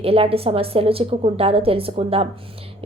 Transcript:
ఎలాంటి సమస్యలు చిక్కుకుంటారో తెలుసుకుందాం.